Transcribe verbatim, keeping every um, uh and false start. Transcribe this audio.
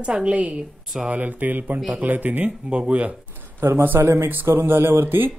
चांगलं येईल. चालेल, तेल पण टाकलंय तिने, बघूया. तर मसाले मिक्स करून झाल्यावरती.